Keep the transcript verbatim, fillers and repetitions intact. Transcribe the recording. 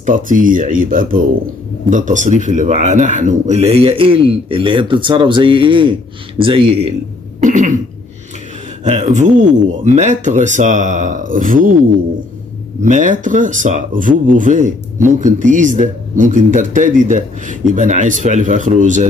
يستطيع، يبقى peut. ده التصريف اللي مع نحن اللي هي il، اللي هي بتتصرف زي إيه؟ زي il. Vous mettre ça، vous mettre ça، vous pouvez، ممكن تقيس ده، ممكن ترتدي ده. يبقى أنا عايز فعل في اخره e z.